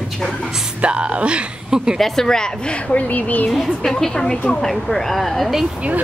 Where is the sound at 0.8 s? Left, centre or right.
Right.